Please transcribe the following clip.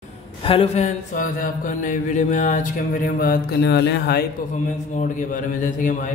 Hello friends, स्वागत है आपका नए वीडियो में। आज के हम वीडियो में बात करने वाले हैं high performance mode के बारे में। जैसे कि हम हाई